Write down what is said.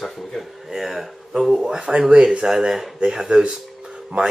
Attack him again. Yeah. But what I find weird is that they have those.